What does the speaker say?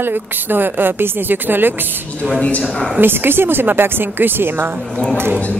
Business 101. Mis küsimusi ma peaksin küsima?